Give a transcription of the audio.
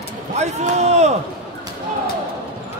나이스!